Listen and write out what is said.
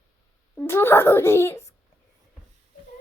Два лист.